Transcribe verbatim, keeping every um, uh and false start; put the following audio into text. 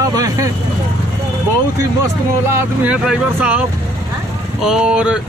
हैं, बहुत ही मस्त मौला आदमी है ड्राइवर साहब। और।